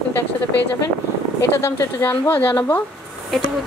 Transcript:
কিন্তু একসাথে পেয়ে যাবেন। এটার দামটা একটু জানাবো। এটা হচ্ছে।